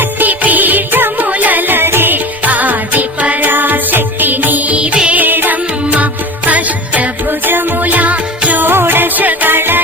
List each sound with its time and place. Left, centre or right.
0.0 s music: right
5.2 s music: right
7.3 s music: right
8.6 s music: right